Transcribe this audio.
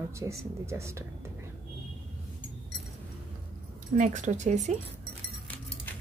వచ్చేసింది జస్ట్ అంతే. నెక్స్ట్ వచ్చేసి.